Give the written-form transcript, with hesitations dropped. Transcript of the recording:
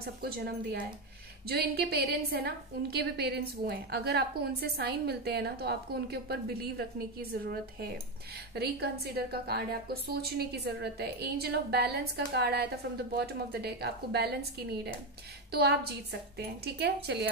सबको जन्म दिया है। जो इनके पेरेंट्स है ना, उनके भी पेरेंट्स वो हैं। अगर आपको उनसे साइन मिलते हैं ना, तो आपको उनके ऊपर बिलीव रखने की जरूरत है। रिकंसिडर का कार्ड है, आपको सोचने की जरूरत है। Angel of balance का कार्ड आया था from the bottom of the deck, आपको बैलेंस की नीड है, तो आप जीत सकते हैं, ठीक है। चलिए।